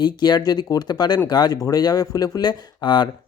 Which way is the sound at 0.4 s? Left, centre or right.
Left.